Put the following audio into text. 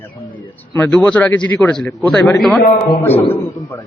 এখন নিয়ে যাচ্ছি। মানে 2 বছর আগে জিডি করেছিলে। কোথায় বাড়ি তোমার? নতুন পাড়ায়।